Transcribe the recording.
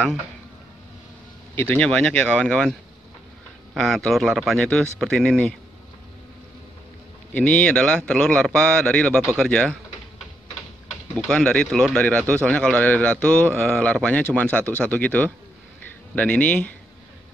Itunya banyak ya kawan-kawan. Nah, telur larvanya itu seperti ini nih. Ini adalah telur larva dari lebah pekerja, bukan dari telur dari ratu. Soalnya kalau dari ratu larvanya cuma satu-satu gitu. Dan ini